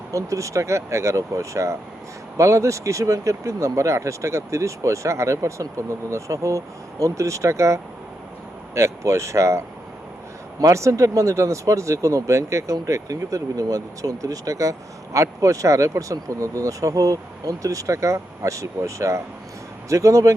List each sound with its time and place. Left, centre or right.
0.1 s speech: right